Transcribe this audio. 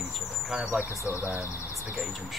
Each other, kind of like a sort of spaghetti junction.